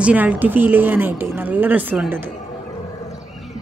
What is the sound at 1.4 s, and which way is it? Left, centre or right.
Speech, right.